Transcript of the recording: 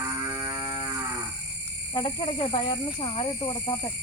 ഇടയ്ക്കിടയ്ക്ക് പയറിന് ചാരം ഇട്ട് കൊടുത്താൽ.